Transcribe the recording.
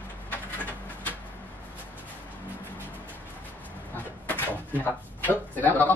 นี่นะครับเสร็จแล้วเราก็